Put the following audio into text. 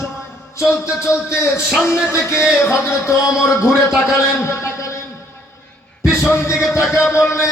চলতে চলতে সামনে থেকে হযরত ওমর ঘুরে তাকালেন, পিছন দিকে তাকা বললেন।